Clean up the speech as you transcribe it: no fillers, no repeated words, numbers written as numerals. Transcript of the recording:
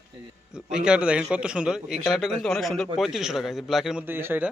এই কালারটা দেখেন কত সুন্দর, এই কালারটা কিন্তু অনেক সুন্দর, 3500 টাকা। এই যে ব্ল্যাকের মধ্যে এই শাড়িটা।